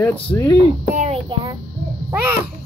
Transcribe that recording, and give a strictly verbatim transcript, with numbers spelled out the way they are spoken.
Can't see. There we go. Ah.